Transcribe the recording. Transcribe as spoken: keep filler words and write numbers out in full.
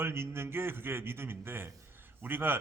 믿는 게 그게 믿음인데 우리가.